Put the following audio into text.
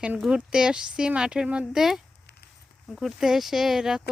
ঘুরতে আসছি মাঠের মধ্যে, ঘুরতে এসে এরা।